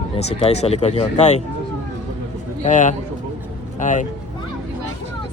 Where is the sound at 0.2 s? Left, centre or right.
Centre.